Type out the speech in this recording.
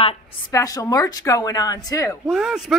Got special merch going on too. What?